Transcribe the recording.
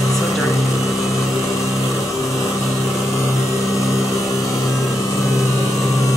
So dirty.